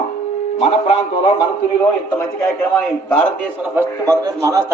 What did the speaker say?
మన ప్రాంతంలో మన తునిలో ఇంత మంచి కార్యక్రమాన్ని భారతదేశంలో ఫస్ట్ మొదటి మన.